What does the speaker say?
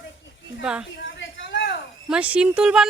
বাহ মা, শিম তুলবা।